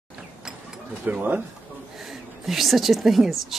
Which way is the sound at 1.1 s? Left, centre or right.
Right.